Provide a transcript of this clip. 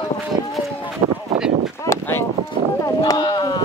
はい。